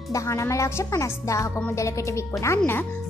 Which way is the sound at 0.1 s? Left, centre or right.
Left.